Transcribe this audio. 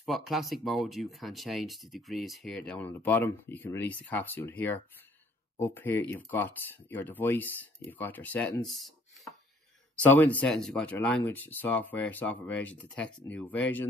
Classic mode, you can change the degrees here down on the bottom. You can release the capsule here. Up here, you've got your device, you've got your settings. So in the settings, you've got your language, software, software version, detect new version.